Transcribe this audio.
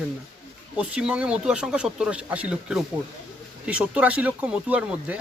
না। পশ্চিমবঙ্গে মতুয়ার সংখ্যা 70-80 লক্ষের ওপর। এই 70-80 লক্ষ মতুয়ার মধ্যে